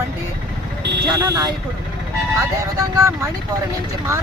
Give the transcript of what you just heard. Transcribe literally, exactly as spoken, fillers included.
జన నాయకుడు. అదేవిధంగా మణిపూర్ నుంచి.